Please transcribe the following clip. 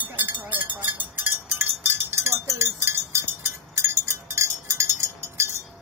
Go and try a clacker. Clackers.